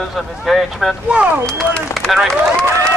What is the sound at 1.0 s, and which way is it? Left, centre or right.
Speech, right.